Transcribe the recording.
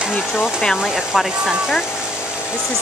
Mutual Family Aquatic Center. This is